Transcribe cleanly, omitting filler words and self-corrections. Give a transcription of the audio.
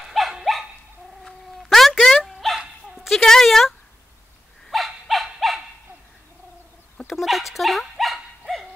マー君、違うよ。お友達かな？